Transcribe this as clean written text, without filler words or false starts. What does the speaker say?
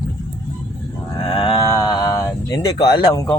Hindi ko alam kung